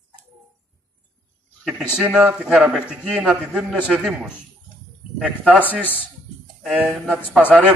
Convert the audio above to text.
Την πισίνα, τη θεραπευτική να τη δίνουν σε δήμους. Εκτάσεις να τις παζαρεύουν.